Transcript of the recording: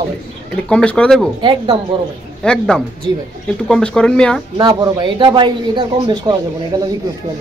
এটা কম বেশ করা যাবো? একদম বড় ভাই। একদম? জি ভাই। একটু কম বেশ করেন মিয়া। না বড় ভাই, এটা ভাই এটা কম বেশ করা যাবে না, এটা রিকোয়েস্ট করেন।